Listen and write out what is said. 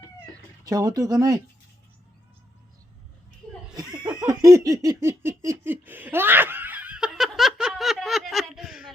चहा होतोय का नाही? त्रास देताय तुम्ही.